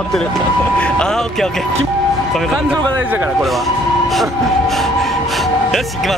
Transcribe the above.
ってる。あー、オッケーオッケー。感情が大事だから、これは。よし、行きま